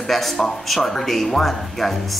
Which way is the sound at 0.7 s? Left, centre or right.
Centre.